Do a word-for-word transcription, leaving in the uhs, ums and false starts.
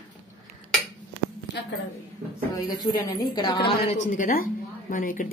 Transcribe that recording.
అక్కడ. సో ఇక చూడండి, ఇక్కడ ఆన్ అని వచ్చింది కదా, మనం ఇక్కడ.